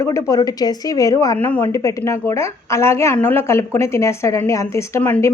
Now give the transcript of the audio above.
కోడిగుడ్డు పొరుటు చేసి వేరు అన్నం వండి పెట్టినా కూడా అలాగే అన్నంలో కలుపుకొని తినేస్తాడండి. అంత ఇష్టం అండి.